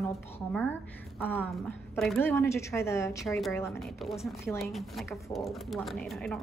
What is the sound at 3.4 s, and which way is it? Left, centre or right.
Speech, centre.